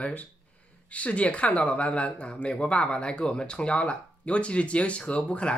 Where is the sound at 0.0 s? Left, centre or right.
Left.